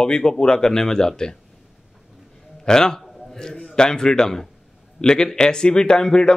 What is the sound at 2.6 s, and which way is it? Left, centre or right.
A man's voice, centre.